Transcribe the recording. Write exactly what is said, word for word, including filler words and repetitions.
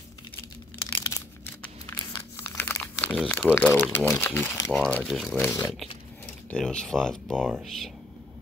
This is cool. I thought it was one huge bar. I just read like that it was five bars.